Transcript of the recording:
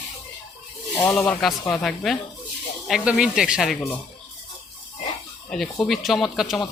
All over কাজ করা থাকবে, একদম ইনটেক শাড়িগুলো। এই যে খুবই চমৎকার চমৎকার।